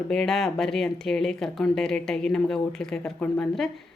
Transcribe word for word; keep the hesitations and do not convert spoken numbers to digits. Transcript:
ಬೇಡ ಬರ್ರಿ ಅಂಥೇಳಿ ಕರ್ಕೊಂಡು ಡೈರೆಕ್ಟಾಗಿ ನಮ್ಗೆ ಹೋಟ್ಲಿಗೆ ಕರ್ಕೊಂಡು ಬಂದ್ರೆ.